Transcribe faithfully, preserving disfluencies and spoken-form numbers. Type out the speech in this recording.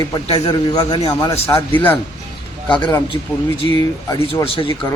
पट्ट्या जर विभागाने आम्हाला साथ दिला, का कारण आमची पूर्वीची अडीच वर्षाची करोड.